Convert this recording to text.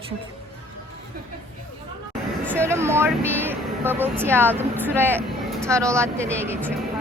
Çünkü. Şöyle mor bir bubble tea aldım. Taro latte diye geçiyor.